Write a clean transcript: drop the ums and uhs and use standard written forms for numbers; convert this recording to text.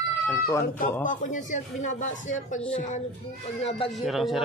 Ano po, ano po, oh. Ako niya, sir, binaba, sir, pag na, ano po, pag nabagyo. Sirang-sira.